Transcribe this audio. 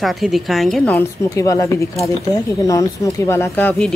साथ ही दिखाएंगे। Non smoky वाला भी दिखा देते हैं, क्योंकि नॉन स्मोकी वाला का अभी।